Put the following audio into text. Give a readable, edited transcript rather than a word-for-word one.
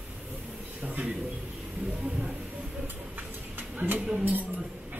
近すぎる。